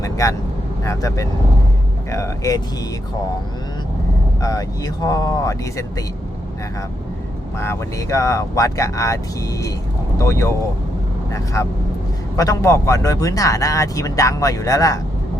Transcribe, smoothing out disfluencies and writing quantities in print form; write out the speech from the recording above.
เหมือนกันนะครับ จะเป็นAT ของ ยี่ห้อดีเซนตินะครับ มาวันนี้ก็วัดกับ RT ของโตโย นะครับ ก็ต้องบอกก่อนโดยพื้นฐานนะ RT มันดังกว่าอยู่แล้วล่ะ